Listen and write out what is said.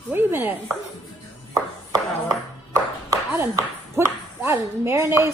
Where you been at? I done marinade.